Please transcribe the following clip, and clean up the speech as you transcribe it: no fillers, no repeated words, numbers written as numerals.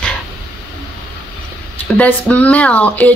The smell, it